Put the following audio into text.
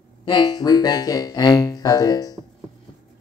Next, we bake it and cut it.